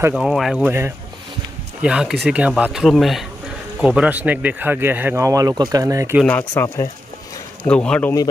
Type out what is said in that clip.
गांव आए हुए हैं। यहाँ किसी के यहाँ बाथरूम में कोबरा स्नेक देखा गया है। गांव वालों का कहना है कि वो नाग सांप है। गौहा डोमी।